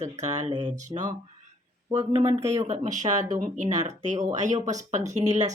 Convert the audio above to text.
College, no? Huwag naman kayo masyadong inarte o ayaw pas paghinilas.